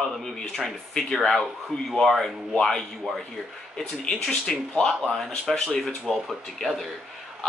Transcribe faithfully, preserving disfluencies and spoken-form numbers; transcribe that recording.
Of the movie is trying to figure out who you are and why you are here. It's an interesting plot line, especially if it's well put together.